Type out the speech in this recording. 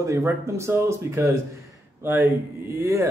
They wreck themselves? Because, like, yeah.